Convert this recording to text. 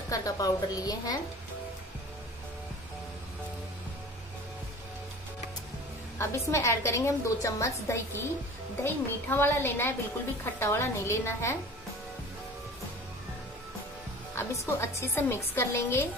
शक्कर का पाउडर लिए हैं। अब इसमें ऐड करेंगे हम 2 चम्मच दही की। दही मीठा वाला लेना है, बिल्कुल भी खट्टा वाला नहीं लेना है। अब इसको अच्छे से मिक्स कर लेंगे।